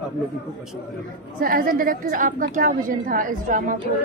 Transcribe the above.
आप लोगों को पसंद आया। Sir, as an director आपका क्या विजन था इस ड्रामा को?